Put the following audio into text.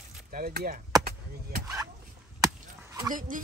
Dada jia.